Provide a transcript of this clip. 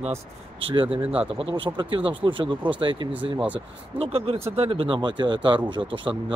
Нас членами НАТО, потому что в противном случае он бы просто этим не занимался. Ну, как говорится, дали бы нам это оружие, то, что